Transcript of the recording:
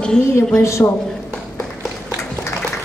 В мире большом.